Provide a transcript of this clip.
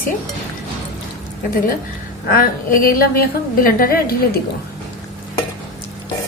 আর এগুলো আমি এখন ব্লেন্ডারে ঢেলে দিব।